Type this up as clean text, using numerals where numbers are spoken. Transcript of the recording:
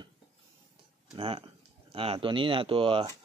นะฮะตัวนี้นะตัว